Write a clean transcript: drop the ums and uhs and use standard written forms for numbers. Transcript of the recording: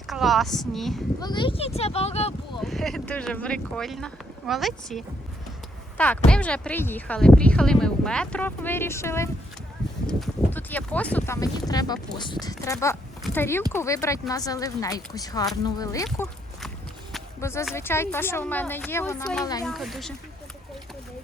Класні. Великий це барабол. Дуже прикольно. Молодці. Так, ми вже приїхали. Приїхали ми в метро, вирішили. Тут є посуд, а мені треба посуд. Треба тарілку вибрати на заливне якусь гарну велику. Бо зазвичай та, що в мене є, вона маленька дуже.